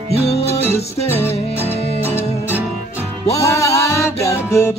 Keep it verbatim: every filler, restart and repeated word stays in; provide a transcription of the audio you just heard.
You'll understand why I've got the